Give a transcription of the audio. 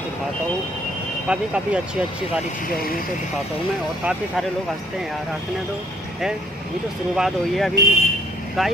दिखाता हूँ, काफ़ी काफ़ी अच्छी अच्छी सारी चीज़ें होंगी तो दिखाता हूँ मैं। और काफ़ी सारे लोग हंसते हैं यार, हंसने तो है, ये तो शुरुआत हुई है अभी।